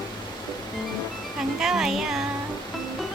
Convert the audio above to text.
반가워요.